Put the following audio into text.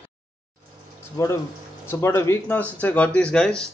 It's about a week now since I got these guys.